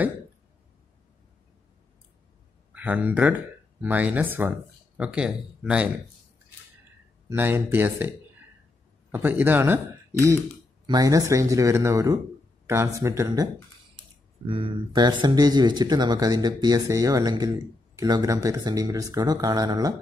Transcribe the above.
100 minus 1, okay, 9 PSI. അപ്പോൾ ഇതാണ് ഈ മൈനസ് റേഞ്ചിൽ വരുന്ന ഒരു ട്രാൻസ്മിറ്ററിന്റെ പെർസെൻറ്റേജ് വെച്ചിട്ട് നമുക്കതിന്റെ PSIയോ അല്ലെങ്കിൽ kilogram per centimetre സ്ക്വയറോ കാണാനുള്ള.